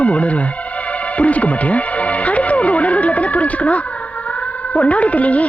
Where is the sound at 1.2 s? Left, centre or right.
Left.